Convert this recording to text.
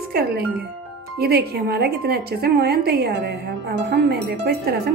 कर लेंगे। ये देखिए हमारा कितने अच्छे से मोयन तैयार है। अब हम मैदे को इस तरह से।